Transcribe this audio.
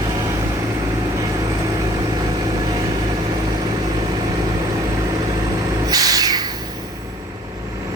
(no speech)